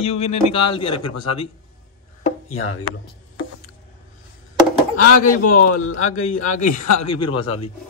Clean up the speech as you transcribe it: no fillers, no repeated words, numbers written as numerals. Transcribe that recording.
UV ने निकाल दिया, अरे फिर फंसा दी, यहाँ आ गई, लो आ गई बॉल, आ गई आ गई आ गई, फिर फंसा दी।